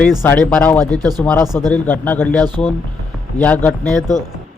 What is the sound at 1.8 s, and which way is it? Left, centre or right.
A man's voice, centre.